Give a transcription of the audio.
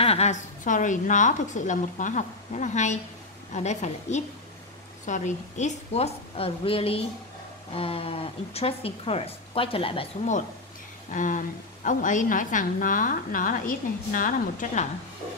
Sorry, nó thực sự là một khóa học rất là hay. Ở đây phải là it. Sorry, it was a really interesting course. Quay trở lại bài số 1. Ông ấy nói rằng nó là it này, nó là một chất lỏng.